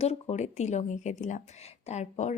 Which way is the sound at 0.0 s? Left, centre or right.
Left.